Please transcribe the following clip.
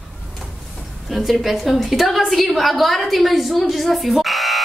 No tripé também. Então conseguimos. Agora tem mais um desafio.